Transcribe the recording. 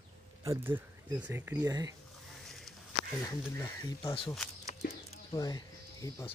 اڌ جنس هڪڙي آهي. الحمدلله هي پاسو آهي، هي پاسو.